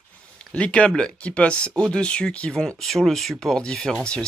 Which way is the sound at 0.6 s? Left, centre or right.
Left.